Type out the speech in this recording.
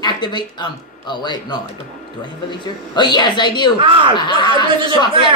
Activate, oh wait, no, I don't. Do I have a laser? Oh yes, I do! This isn't fair!